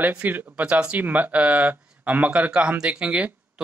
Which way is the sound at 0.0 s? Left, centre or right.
Right.